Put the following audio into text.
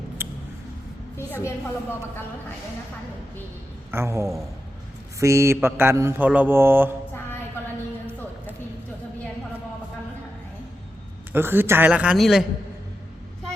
ฟรีทะเบียนพรบประกันรถหายด้วยนะคะ1 ปี อ้าวโหฟรีประกันพรบ ใช่ กรณีเงินสดจะฟรีจดทะเบียนพรบประกันรถหาย เออคือจ่ายราคานี้เลย ใช่